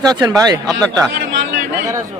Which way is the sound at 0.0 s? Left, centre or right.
Centre.